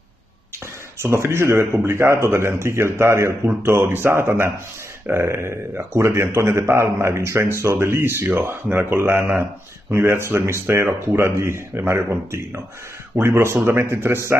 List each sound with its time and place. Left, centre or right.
0.9 s speech: right